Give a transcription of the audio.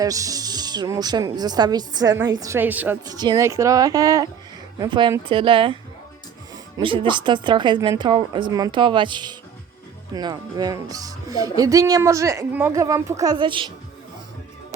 Też muszę zostawić sobie na jutrzejszy odcinek trochę. No powiem tyle. Muszę też to trochę zmontować. No, więc Dobra. jedynie może mogę wam pokazać.